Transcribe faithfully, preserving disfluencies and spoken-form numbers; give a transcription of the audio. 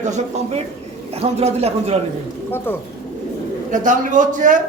দশক কমপ্লিট, এখন জোড়া দিলে এখন জোড়া নেবে। কত? এটার দাম নেবে হচ্ছে।